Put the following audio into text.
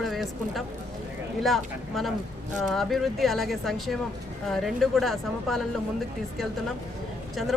వేసుకుంటాం. ఇలా మనం అభివృద్ధి అలాగే సంక్షేమం రెండు కూడా సమపాలనలో ముందుకు తీసుకెళ్తున్నాం.